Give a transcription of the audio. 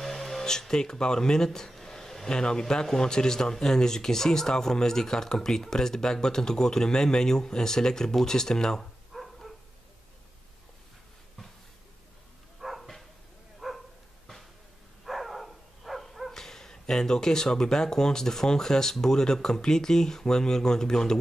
It should take about a minute, and I'll be back once it is done. And as you can see, install from SD card complete. Press the back button to go to the main menu and select reboot system now. And okay, so I'll be back once the phone has booted up completely, when we are going to be on the